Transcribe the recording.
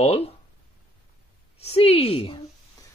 Si.